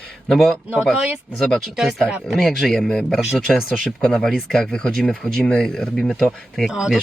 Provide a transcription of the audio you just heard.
No bo popatrz, No, to jest i to jest zobacz, to jest tak, prawda. My jak żyjemy, bardzo często szybko na walizkach, wychodzimy, wchodzimy, robimy to, tak jak O, to wiesz,